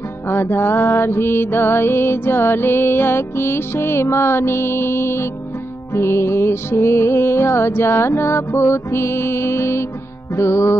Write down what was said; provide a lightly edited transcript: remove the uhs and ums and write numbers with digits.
আধার হৃদয়ে জলে একই সে মানিক, কে সে অজানা পথিক।